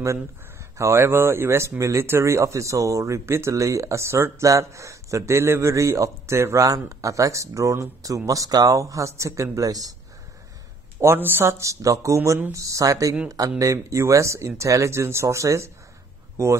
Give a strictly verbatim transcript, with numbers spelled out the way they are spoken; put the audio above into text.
However, U S military officials repeatedly assert that the delivery of Tehran attack drones to Moscow has taken place. One such document, citing unnamed U S intelligence sources, was.